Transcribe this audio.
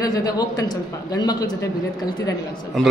ಜೊತೆ ಹೋಗ್ತಾನೆ, ಸ್ವಲ್ಪ ಗಂಡು ಮಕ್ಳ ಜೊತೆ ಬೆರೆಯೋದು ಕಲ್ತಿದ್ದಾನೆ ಇವಾಗ ಸ್ವಲ್ಪ.